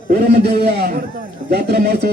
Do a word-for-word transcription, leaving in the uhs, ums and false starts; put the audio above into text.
ಊರಮ್ಮ ದೇವಿಯ ಜಾತ್ರಾ ಮಹೋತ್ಸವ.